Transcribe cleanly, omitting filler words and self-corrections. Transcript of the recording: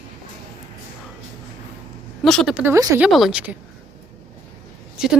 Ну що, ти подивився, є балончики? Чи ти